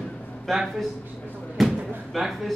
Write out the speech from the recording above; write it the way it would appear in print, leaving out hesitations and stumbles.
Back fist. Back fist.